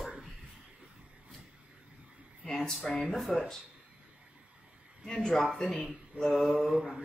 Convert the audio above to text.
Hands frame the foot. And drop the knee. Low runner.